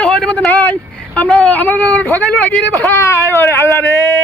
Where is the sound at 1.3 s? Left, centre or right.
Left.